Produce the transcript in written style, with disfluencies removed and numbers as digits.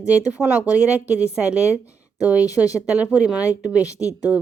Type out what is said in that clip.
যেহেতু ফলাও করি 1 কেজি চাইলে তো এই সরিষার তেলের পরিমাণ একটু বেশি দিতে।